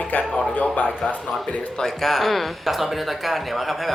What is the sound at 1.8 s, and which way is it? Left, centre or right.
Speech, centre.